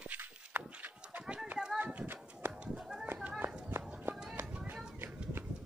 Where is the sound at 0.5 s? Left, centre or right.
Right.